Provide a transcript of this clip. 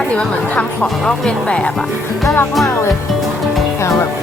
นี่มันเหมือนทำของลอกเลียนแบบอะน่ารักมากเลย อย่างแบบ